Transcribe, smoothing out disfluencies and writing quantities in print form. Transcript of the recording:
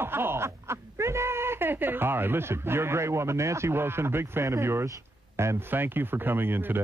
Renee! All right, listen, you're a great woman. Nancy Wilson, big fan of yours, and thank you for coming in today.